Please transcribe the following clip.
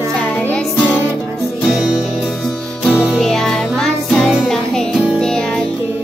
Confiar más en la gente.